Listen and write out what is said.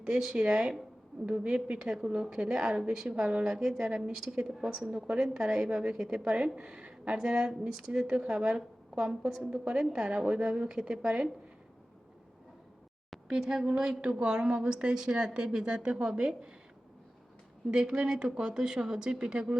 শিরায় ডুবিয়ে পিঠাগুলো খেলে আরও বেশি ভালো লাগে। যারা মিষ্টি খেতে পছন্দ করেন তারা এভাবে খেতে পারেন, আর যারা মিষ্টি জাতীয় খাবার কম পছন্দ করেন তারা ওইভাবেও খেতে পারেন। পিঠাগুলো একটু গরম অবস্থায় শিরাতে ভেজাতে হবে। দেখলেনই তো কত সহজে পিঠাগুলো।